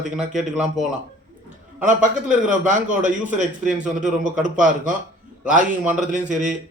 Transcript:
பார்த்தீங்கன்னா கேட்டுக்கலாம், போகலாம். ஆனால் பக்கத்தில் இருக்கிற பேங்க்கோட யூசர் எக்ஸ்பீரியன்ஸ் வந்துட்டு ரொம்ப கடுப்பாக இருக்கும். லாகிங் பண்ணுறதுலையும் சரி.